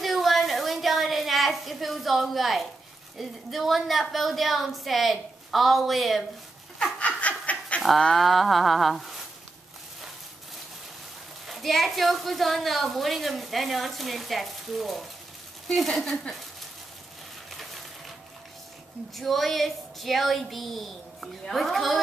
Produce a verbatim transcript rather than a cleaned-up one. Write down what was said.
The one went down and asked if it was all right. The one that fell down said, "I'll live." Ah. That joke was on the morning announcements at school. Joyous jelly beans with color.